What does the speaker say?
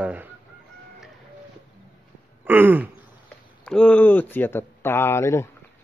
Txias tas tas li na.